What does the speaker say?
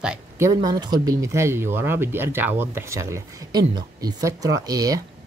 طيب، قبل ما ندخل بالمثال اللي وراه بدي ارجع أوضح شغله، انه الفترة A.